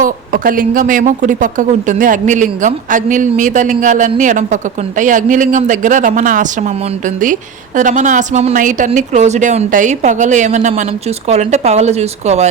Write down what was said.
ఒక లింగం ఏమో కుడి పక్కకు ఉంటుంది, అగ్నిలింగం. మిగతా లింగాలన్నీ ఎడం పక్కకు ఉంటాయి. అగ్నిలింగం దగ్గర రమణ ఆశ్రమం ఉంటుంది. రమణ ఆశ్రమం నైట్ అన్ని క్లోజ్డే ఉంటాయి. పగలు ఏమన్నా మనం చూసుకోవాలంటే పగలు చూసుకోవాలి.